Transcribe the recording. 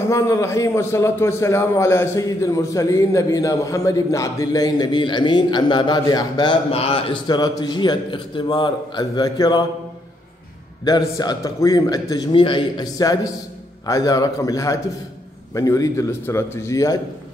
الرحمن الرحيم، والصلاة والسلام على سيد المرسلين نبينا محمد بن عبد الله النبي الأمين. أما بعد يا أحباب، مع استراتيجية اختبار الذاكرة، درس التقويم التجميعي السادس. هذا رقم الهاتف من يريد الاستراتيجيات.